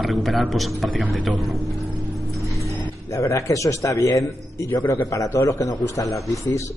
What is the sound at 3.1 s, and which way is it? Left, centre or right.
A man's voice, left.